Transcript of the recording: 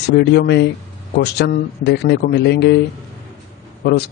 इस वीडियो में क्वेश्चन देखने को मिलेंगे और उस।